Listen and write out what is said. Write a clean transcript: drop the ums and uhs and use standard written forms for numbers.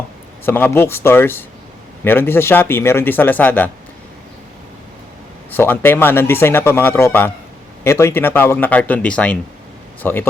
Sa mga bookstores, meron din sa Shopee, meron din sa Lazada. So, ang tema ng design na to, mga tropa, ito yung tinatawag na cartoon design. So, ito